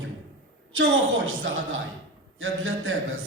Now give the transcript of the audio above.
Чого хоч загадай, я для тебе.